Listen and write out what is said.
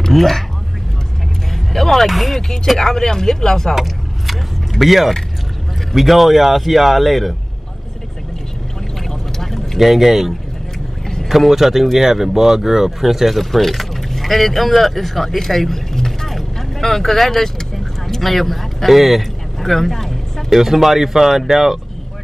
They want like you can take all of them lip gloss off. But yeah, we gone, y'all. See y'all later. Gang, gang. Come on, what y'all think we can have in boy, girl, princess or prince? And it's gonna it's you. Cause I just yeah. Girl. If somebody find out.